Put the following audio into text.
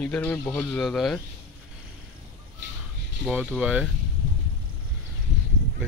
इधर में बहुत ज़्यादा है, बहुत हुआ है।